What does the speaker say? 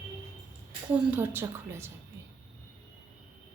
কোন দরজা খুলে যাবে?